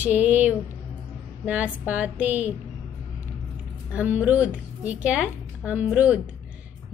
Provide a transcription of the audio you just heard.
सेब, नाशपाती, अमरूद। ये क्या है? अमरूद।